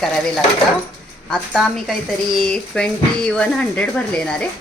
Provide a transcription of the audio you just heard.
करावे लागतात. आत्ता आम्ही काहीतरी 2100 भरले ना रे.